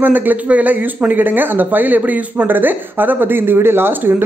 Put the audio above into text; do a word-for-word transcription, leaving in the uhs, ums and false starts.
இந்த கிளிச் ஃபைலை யூஸ் பண்ணிக்கிடுங்க. அந்த ஃபைல் எப்படி யூஸ் பண்ணுறது அதை பற்றி இந்த வீடியோ லாஸ்ட்.